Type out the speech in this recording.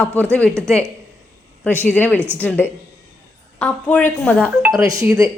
അപ്പുറത്തെ വീട്ടിലത്തെ റഷീദിനെ വിളിച്ചിട്ടുണ്ട്. അപ്പോഴേക്കും അതാ റഷീദ്